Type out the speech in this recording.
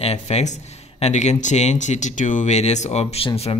and you can change it to various options from